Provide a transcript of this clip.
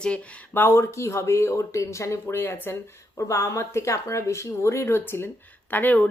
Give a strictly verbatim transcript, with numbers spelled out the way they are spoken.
বা ওর কি হবে, ওর টেনশানে পড়ে গেছেন, ওর বাবা মার থেকে আপনারা বেশি ওরিড হচ্ছিলেন, তাহলে।